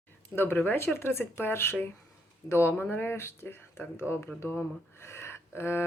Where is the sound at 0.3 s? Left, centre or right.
Left.